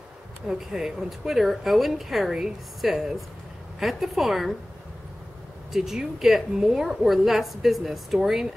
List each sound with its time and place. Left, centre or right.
0.5 s a woman's voice: centre
5.7 s a woman's voice: centre